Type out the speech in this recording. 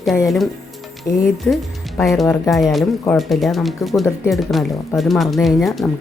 ആയാലും ഏത് പയർവർഗ്ഗമായാലും കുഴപ്പമില്ല, നമുക്ക് കുതിർത്തിയെടുക്കണമല്ലോ. അപ്പോൾ അത് മറന്നു കഴിഞ്ഞാൽ നമുക്ക്